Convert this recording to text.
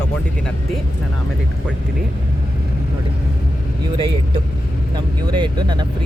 ತೊಗೊಂಡಿದ್ದೀನಿ ಹತ್ತಿ, ನಾನು ಆಮೇಲೆ ಇಟ್ಕೊಳ್ತೀನಿ. ನೋಡಿ, ಇವರೇ ಎಡ್ಡು ನಮ್ಗೆ, ಇವರೇ ಎಡ್ಡು. ನನ್ನ ಫ್ರೀ.